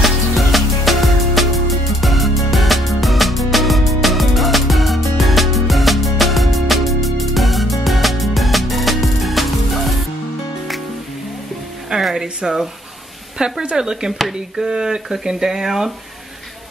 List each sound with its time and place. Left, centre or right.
0.0 s music: centre
12.0 s a sound: centre
12.4 s speech: centre